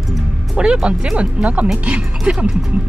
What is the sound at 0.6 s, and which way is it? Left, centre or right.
Speech, right.